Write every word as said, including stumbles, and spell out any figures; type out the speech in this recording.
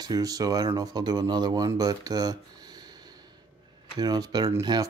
to, so I don't know if I'll do another one, but uh, you know, it's better than half.